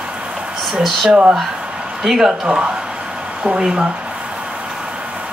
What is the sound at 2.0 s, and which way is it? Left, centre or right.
A woman's voice, centre.